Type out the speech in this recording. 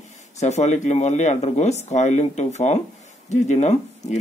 Cephalic limb only undergoes coiling to form jejunum.